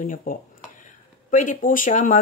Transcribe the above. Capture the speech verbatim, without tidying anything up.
Nyo po. Pwede po siya mag